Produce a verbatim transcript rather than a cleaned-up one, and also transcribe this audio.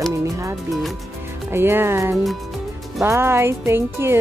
Kami ni Habi. Ayan. Bye. Thank you.